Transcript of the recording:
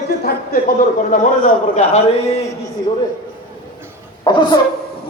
থাকতে কদর করে না, মরে যাওয়ার পর হারে কি ছিল রে। অথচ।